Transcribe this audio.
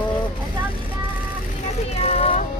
감사합니다. 안녕히 가세요.